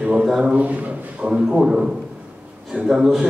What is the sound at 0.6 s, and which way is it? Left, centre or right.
A man's voice, right.